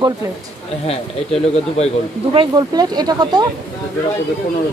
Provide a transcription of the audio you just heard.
Gold plate. হ্যাঁ, এটা হলো Dubai gold. Dubai gold plate, এটা কত? এটা জোড়া পড়বে 15।